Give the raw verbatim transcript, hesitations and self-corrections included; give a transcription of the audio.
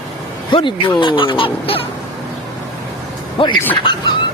Hari Bol. Hare Krishna.